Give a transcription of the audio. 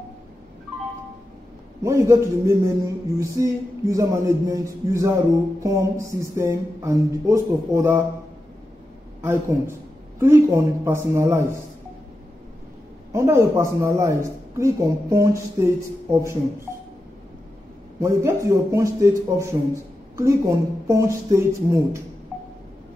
When you get to the main menu, you will see user management, user role, com, system, and the host of other icons. Click on personalized. Under your personalized, click on punch state options. When you get to your punch state options, click on punch state mode.